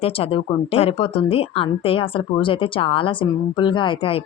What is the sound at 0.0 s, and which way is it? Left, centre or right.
A woman's voice, left.